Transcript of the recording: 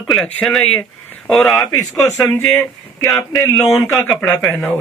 Collection है ये, और आप इसको समझें कि आपने लोन का कपड़ा पहना हुआ।